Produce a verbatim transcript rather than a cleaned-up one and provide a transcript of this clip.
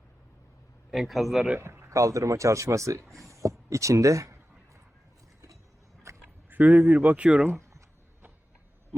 Enkazları kaldırma çalışması içinde. Şöyle bir bakıyorum.